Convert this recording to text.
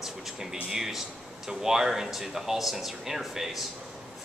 Which can be used to wire into the Hall sensor interface.